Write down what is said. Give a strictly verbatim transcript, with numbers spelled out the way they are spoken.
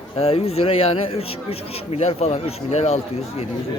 E, yüz lira yani üç, üç buçuk milyar falan. üç milyar altı yüz, yedi yüz.